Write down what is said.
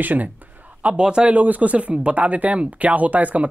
है। अब बहुत सारे लोग इसको सिर्फ बता देते हैं क्या होता है, इसका।